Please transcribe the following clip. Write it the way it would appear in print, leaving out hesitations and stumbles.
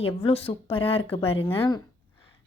எவ்வளோ சூப்பராக இருக்குது பாருங்கள்.